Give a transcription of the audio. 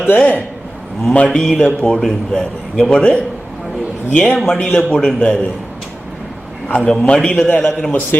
மடியில போடுன்றாரு. இங்க போடு. ஏன் மடியில போடுன்றாரு? அங்க மடியில தான் எல்லாத்தையும் நம்ம.